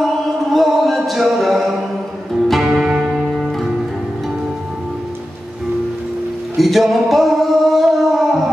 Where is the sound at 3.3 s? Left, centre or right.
Centre.